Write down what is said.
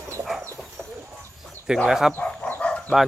ถึงแล้วครับ บ้าน